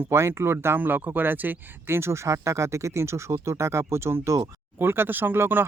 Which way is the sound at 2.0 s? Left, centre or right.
Right.